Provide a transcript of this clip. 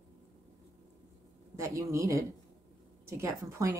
that you needed to get from point